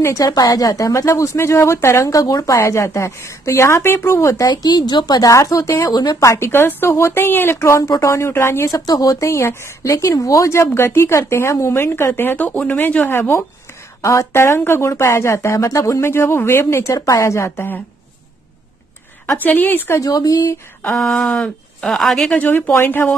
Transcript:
Nature पाया जाता है, मतलब उसमें जो है वो तरंग का गुण पाया जाता है। तो यहाँ पे प्रूव होता है कि जो पदार्थ होते हैं उनमें पार्टिकल्स तो होते ही हैं, electron, proton, neutron, ये सब तो होते ही हैं, लेकिन वो जब गति करते हैं, मूवमेंट करते हैं, तो उनमें जो है वो तरंग का गुण पाया जाता है, मतलब उनमें जो है वो वेव नेचर पाया जाता है। अब चलिए इसका जो भी आगे का जो भी पॉइंट है वो।